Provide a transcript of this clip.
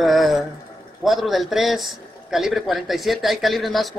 Cuadro del 3, calibre 47, hay calibres más.